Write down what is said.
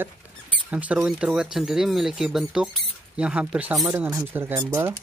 Hamster winter wheat sendiri memiliki bentuk yang hampir sama dengan hamster Campbell.